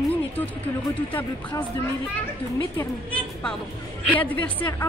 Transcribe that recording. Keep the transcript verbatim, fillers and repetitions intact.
N'est autre que le redoutable prince de, Mé- de Metternich, pardon, et adversaire.